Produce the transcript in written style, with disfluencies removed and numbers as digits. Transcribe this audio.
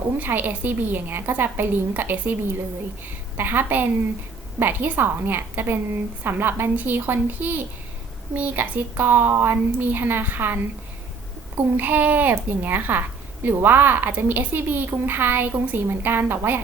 อุ้มใช้ SCB อย่างเงี้ยก็จะไปลิงก์กับ SCB เลย แต่ถ้าเป็นแบบที่2เนี่ยจะเป็นสำหรับบัญชีคนที่ มีกสิกร มีธนาคาร กรุงเทพอย่างเงี้ยค่ะ หรือว่าอาจจะมี SCB กรุงไทย กรุงศรีเหมือนกัน แต่ว่าอยาก